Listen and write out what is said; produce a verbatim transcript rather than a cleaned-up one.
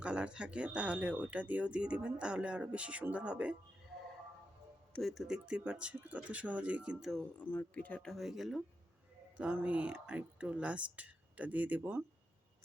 Colour থাকে তাহলে ওইটা দিয়েও দিয়ে দিবেন, তাহলে আরও বেশি সুন্দর হবে। তো এই তো দেখতেই পাচ্ছেন কত সহজেই কিন্তু আমার পিঠাটা হয়ে গেল। তো আমি আরেকটু লাস্টটা দিয়ে দেব।